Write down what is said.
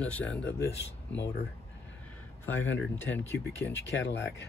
This end of this motor, 510 cubic inch Cadillac.